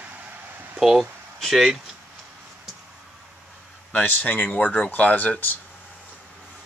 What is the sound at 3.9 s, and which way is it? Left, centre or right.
Speech, left.